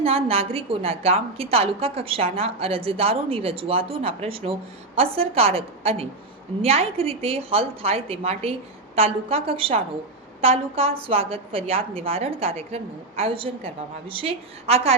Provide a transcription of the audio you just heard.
નાગરિકોના ગામ કે તાલુકા કક્ષાના અરજદારોની રજૂઆતોના પ્રશ્નો અસરકારક અને ન્યાયિક રીતે હલ થાય તે માટે તાલુકા કક્ષાનો તાલુકા સ્વાગત ફરિયાદ નિવારણ કાર્યક્રમનું આયોજન કરવામાં આવ્યું છે. આ.